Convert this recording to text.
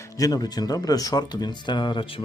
Dzień dobry, dzień dobry, short, więc teraz.